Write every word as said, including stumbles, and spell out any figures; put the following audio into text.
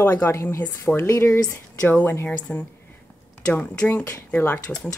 I got him his four liters. Joe and Harrison don't drink. They're lactose intolerant.